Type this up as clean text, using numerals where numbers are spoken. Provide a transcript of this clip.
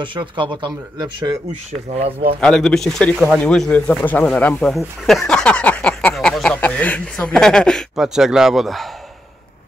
Do środka, bo tam lepsze ujście znalazła. Ale gdybyście chcieli, kochani, łyżwy, zapraszamy na rampę. No, można pojeździć sobie. Patrzcie, jak lała woda.